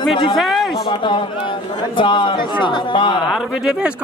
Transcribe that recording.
Defence. 4-12। RB defence.